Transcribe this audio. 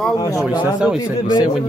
No, he said that. He said when.